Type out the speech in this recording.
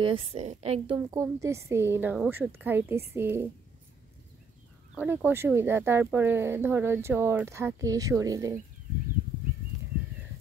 গেছে, একদম কমতেছেই না, ওষুধ খাইতেছি, অনেক অসুবিধা। তারপরে ধরো জ্বর থাকে শরীরে।